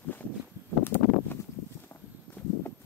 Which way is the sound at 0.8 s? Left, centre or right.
Left.